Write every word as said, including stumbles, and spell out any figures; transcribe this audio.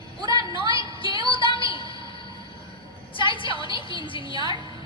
ওরা নয় কেউ দামি। চাই যে অনেক ইঞ্জিনিয়ার।